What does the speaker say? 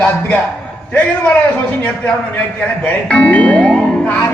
ಅದ್ಗ ತೆಗಿದ ಮರ ಸೊಸಿ ನೇರ್ತಿ ಅವ್ನು ನೇರ್ತಿ ಬೆಳೆ.